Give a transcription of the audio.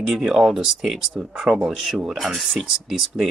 Give you all the steps to troubleshoot and fix display.